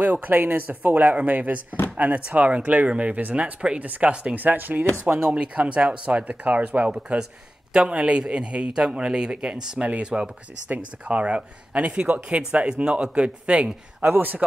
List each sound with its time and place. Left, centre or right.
0.0 s speech: right
4.1 s speech: right
4.4 s speech: right
5.3 s speech: right